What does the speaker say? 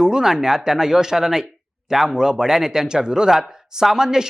निवडून आणण्यात त्यांना यश आलं नाही. त्यामुळं बड्या नेत्यांच्या विरोधात सामान्य.